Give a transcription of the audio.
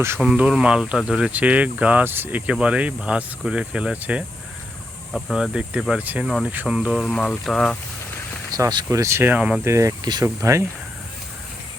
সুন্দর মালটা ধরেছে, গাছ একেবারেই ভাঁজ করে ফেলেছে। আপনারা দেখতে পাচ্ছেন অনেক সুন্দর মালটা চাষ করেছে আমাদের এক কৃষক ভাই।